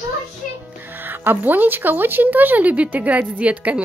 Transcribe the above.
А Бонечка очень тоже любит играть с детками.